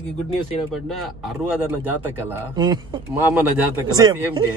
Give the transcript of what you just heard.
Good news ಏನಪ್ಪ, ಅರ್ವದನ ಜಾತಕಲ ಮಾಮನ ಜಾತಕಲ same.